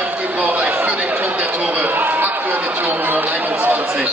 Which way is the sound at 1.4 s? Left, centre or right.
Right.